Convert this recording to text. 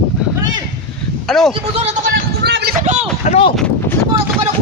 Ano? Si Buso, natuka na kubra! Bilisan mo! Ano? Bilisan mo, natuka na.